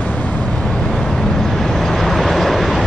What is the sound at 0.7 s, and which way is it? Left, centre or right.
Vehicle, centre.